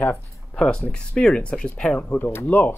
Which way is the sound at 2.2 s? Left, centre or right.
Left.